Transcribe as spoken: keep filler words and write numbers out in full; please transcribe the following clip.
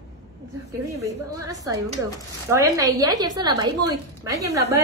Kiểu như bị ách xì cũng được. Rồi em này giá cho em sẽ là bảy mươi, mã cho em là B.